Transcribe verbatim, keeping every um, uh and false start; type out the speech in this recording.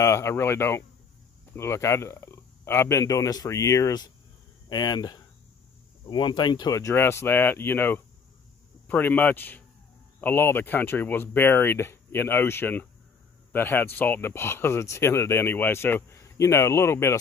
Uh, I really don't. Look, I, I've been doing this for years, and one thing to address that, you know, pretty much a lot of the country was buried in ocean that had salt deposits in it anyway. So, you know, a little bit of